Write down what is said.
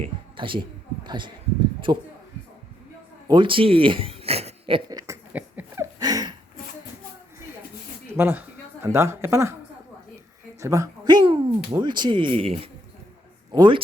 다시, 다시. 줘. 옳지. 햇반아, 간다. 햇반아. 잘 봐. 휙! 옳지. 옳지.